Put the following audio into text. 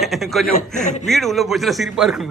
கொஞ்சம் வீடு உள்ள போச்சுன்னா சிரிப்பா இருக்கும்.